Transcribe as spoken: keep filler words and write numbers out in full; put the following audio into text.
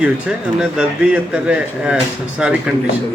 ગયું છે અને દર્દી અત્યારે અ, સારી કન્ડિશન.